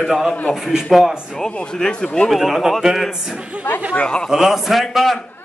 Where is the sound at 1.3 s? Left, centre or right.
Centre.